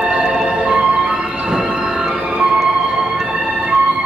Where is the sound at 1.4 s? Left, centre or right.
Centre.